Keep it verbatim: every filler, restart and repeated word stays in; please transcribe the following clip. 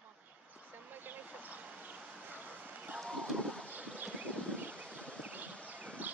செம்ம கனெக்ஷன்.